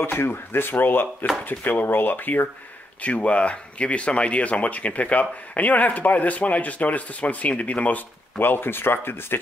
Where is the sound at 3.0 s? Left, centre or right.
Left.